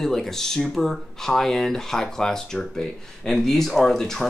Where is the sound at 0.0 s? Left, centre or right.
Centre.